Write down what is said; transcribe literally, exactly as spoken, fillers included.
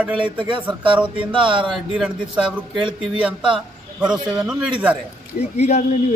ಆಡಳಿತಕ್ಕೆ ಸರ್ಕಾರ ವತಿಯಿಂದ ಡಿ ರಣದೀಪ್ ಸಾಹೇಬರು ಕೇಳ್ತೀವಿ ಅಂತ ಭರವಸೆಯನ್ನು ನೀಡಿದ್ದಾರೆ. ಈಗಾಗಲೇ ನೀವು.